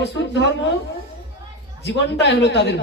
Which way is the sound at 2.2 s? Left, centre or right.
Left.